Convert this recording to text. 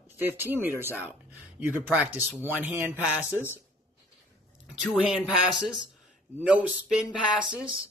15 meters out. You could practice one-hand passes, two-hand passes, no spin passes.